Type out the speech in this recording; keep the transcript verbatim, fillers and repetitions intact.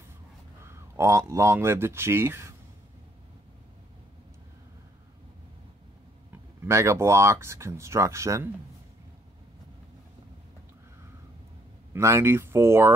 Long live the Chief. Mega Bloks Construction. ninety-four.